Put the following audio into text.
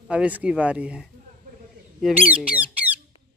अब इसकी बारी है, ये भी उड़ेगा।